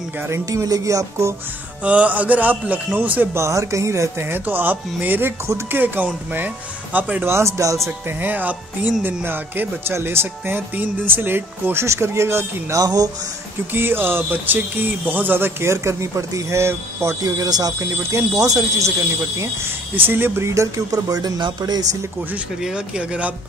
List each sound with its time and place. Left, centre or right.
0.3 s speech: right
0.7 s speech: right
1.8 s a man's voice: centre
3.3 s a man's voice: right
7.2 s speech: right
8.2 s a man's voice: right
12.7 s speech: right
13.7 s speech: right
17.2 s speech: right
17.7 s speech: right
19.4 s speech: right
22.6 s speech: centre